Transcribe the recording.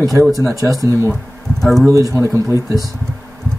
Care what's in that chest anymore. I really just want to complete this.